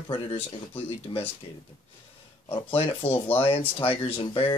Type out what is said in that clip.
predators and completely domesticated them. On a planet full of lions, tigers, and bears,